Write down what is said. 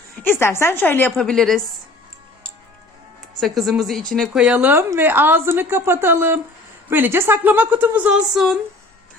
İstersen şöyle yapabiliriz. Sakızımızı içine koyalım ve ağzını kapatalım. Böylece saklama kutumuz olsun.